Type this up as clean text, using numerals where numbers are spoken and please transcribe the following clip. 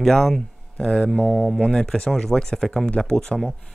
Regarde mon impression, je vois que ça fait comme de la peau de saumon.